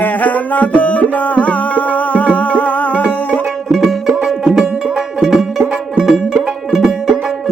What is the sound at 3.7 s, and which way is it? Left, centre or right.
Music, centre.